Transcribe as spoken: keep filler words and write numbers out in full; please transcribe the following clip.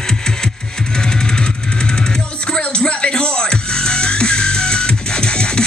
Yo, Skrill, drop it hard.